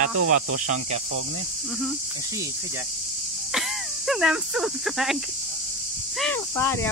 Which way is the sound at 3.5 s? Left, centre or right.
Centre.